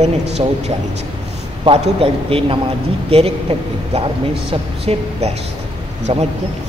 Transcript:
140। पांचों टाइम के नमाजी कैरेक्टर किरदार में सबसे बेस्ट, समझ गए?